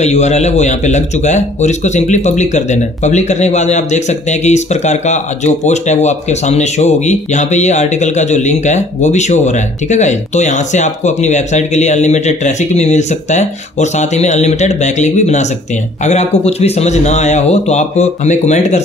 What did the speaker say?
URL है वो यहाँ पे लग चुका है और इसको सिंपली पब्लिक कर देना है। पब्लिक करने के बाद में आप देख सकते हैं कि इस प्रकार का जो पोस्ट है वो आपके सामने शो होगी। यहाँ पे ये आर्टिकल का जो लिंक है वो भी शो हो रहा है। ठीक है गाइस, तो यहाँ से आपको अपनी वेबसाइट के लिए अनलिमिटेड ट्रैफिक भी मिल सकता है और साथ ही में अनलिमिटेड बैकलिंक भी बना सकते हैं। अगर आपको कुछ भी समझ ना आया हो तो आप हमें कमेंट कर